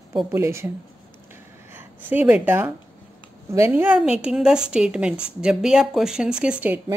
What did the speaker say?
Population. See beta, when you are making the statements, जब भी आप questions के statement